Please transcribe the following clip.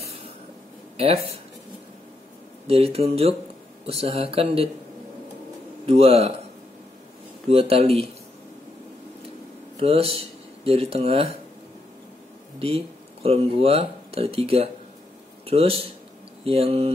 F, jari telunjuk usahakan di dua tali. Terus jari tengah di kolom 2 tali 3. Terus yang